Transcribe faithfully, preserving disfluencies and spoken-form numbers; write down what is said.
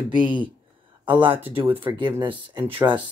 Be a lot to do with forgiveness and trust.